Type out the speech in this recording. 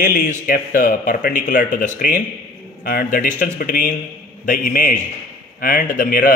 Is kept perpendicular to the screen, and the distance between the image and the mirror.